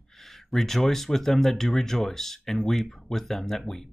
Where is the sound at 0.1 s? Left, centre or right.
Centre.